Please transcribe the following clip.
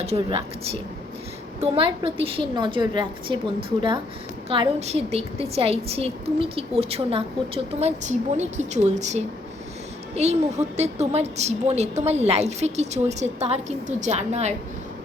নজর রাখছে, তোমার প্রতি সে নজর রাখছে বন্ধুরা, কারণ সে দেখতে চাইছে তুমি কি করছো না করছো, তোমার জীবনে কি চলছে, এই মুহূর্তে তোমার জীবনে, তোমার লাইফে কি চলছে তার কিন্তু জানার।